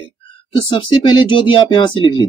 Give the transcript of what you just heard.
तो सबसे पहले जो दिया आप यहाँ से लिख लीजिए।